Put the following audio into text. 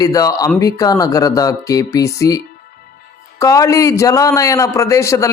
ಅಂಬಿಕಾನಗರದ KPC Kali ಜಲಾನಯನ ಪ್ರದೇಶದಲ್ಲಿ.